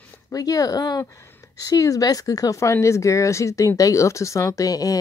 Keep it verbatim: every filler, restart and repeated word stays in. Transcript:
But yeah, um, she's basically confronting this girl. She think they up to something, and.